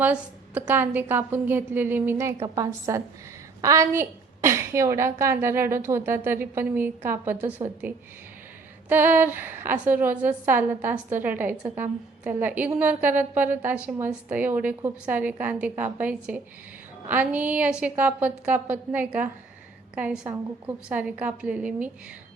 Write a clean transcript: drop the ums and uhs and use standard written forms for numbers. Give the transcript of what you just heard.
मस्त कांदे कापून घेतलेले मी नाही का 5-7, आणि एवढा कांदा रडत होता तरी पण मी कापतच होते. तर असं रोजच चालत असतं रडायचं काम, त्याला इग्नोर करत परत असे मस्त एवढे खूप सारे कांदे कापायचे आणि असे कापत कापत नाही का काय सांगू, खूप सारे कापलेले मी.